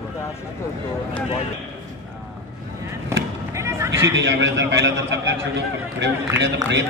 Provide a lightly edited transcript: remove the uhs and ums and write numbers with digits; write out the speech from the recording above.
निश्चित यावेळेस जर पाहिला तर चांगला चेंडू पुढे खेळण्याचा प्रयत्न.